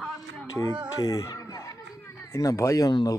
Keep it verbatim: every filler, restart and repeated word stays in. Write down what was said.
ठीक ठीक। इन्हां भाइयों नाल।